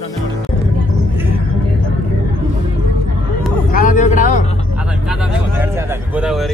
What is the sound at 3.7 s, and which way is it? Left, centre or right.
Speech, left.